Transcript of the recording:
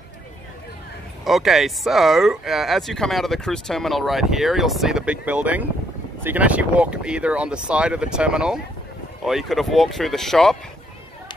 Okay, so as you come out of the cruise terminal right here, you'll see the big building. So you can actually walk either on the side of the terminal, or you could have walked through the shop.